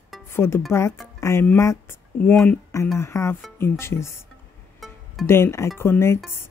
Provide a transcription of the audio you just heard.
For the back, I marked 1.5 inches. Then I connect.